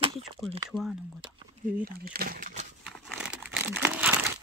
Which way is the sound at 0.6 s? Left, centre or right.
Centre.